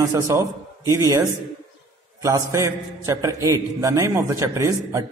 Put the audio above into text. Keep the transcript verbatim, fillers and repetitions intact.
Answers of E V S class fifth, chapter eight. The name of the chapter is A.